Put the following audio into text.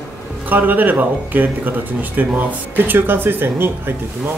カールが出れば OK って形にしてます。で、中間水栓に入っていきま